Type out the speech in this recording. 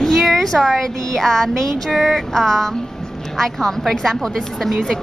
Here's are the major icon. For example, this is the music.